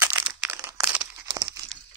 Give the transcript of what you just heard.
(no speech)